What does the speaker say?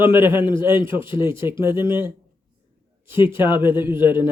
Peygamber Efendimiz en çok çileyi çekmedi mi? Ki Kabe'de üzerine.